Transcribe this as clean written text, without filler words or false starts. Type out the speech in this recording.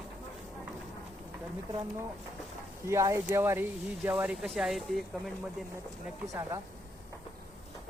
तर मित्रांनो, ही आहे ज्वारी. ही ज्वारी कशी आहे ती कमेंटमध्ये नक्की सांगा.